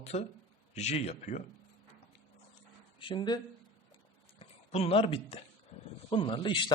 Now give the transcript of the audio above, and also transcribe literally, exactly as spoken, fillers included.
J yapıyor. Şimdi bunlar bitti. Bunlarla işlem.